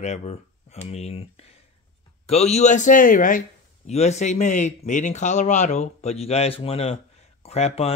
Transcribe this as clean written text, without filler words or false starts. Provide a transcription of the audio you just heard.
Whatever. I mean, go USA, right? USA made, made in Colorado. But you guys want to crap on